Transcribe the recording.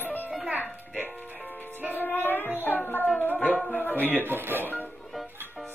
Znam. Gde? Ajde, reci. Dobro, koji je to kod?